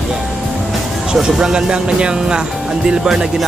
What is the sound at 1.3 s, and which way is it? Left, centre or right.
Speech, centre.